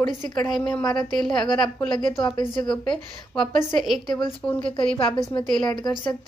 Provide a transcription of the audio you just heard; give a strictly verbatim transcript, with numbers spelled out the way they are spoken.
थोड़ी सी कढ़ाई में हमारा तेल है, अगर आपको लगे तो आप इस जगह पे वापस से एक टेबल स्पून के करीब आप इसमें तेल ऐड कर सकते।